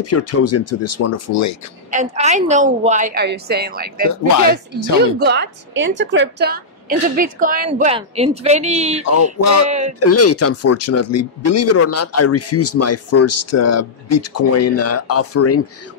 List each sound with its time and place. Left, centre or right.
0.0 s speech: left
1.9 s a woman's voice: centre
5.2 s a woman's voice: right
9.0 s speech: left
9.7 s a woman's voice: centre
9.9 s speech: left